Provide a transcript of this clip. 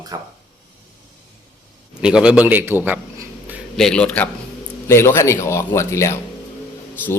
ครับ นี่ก็ไปเบิ่งเลขถูกครับ เลขรถครับ เลขรถคันนี้ก็ออกงวดที่แล้ว